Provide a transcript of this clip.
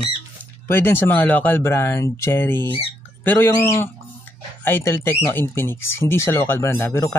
Pwede sa mga local brand, Cherry. Pero yung Itel, Tecno, Infinix, hindi sa local brand ha, pero.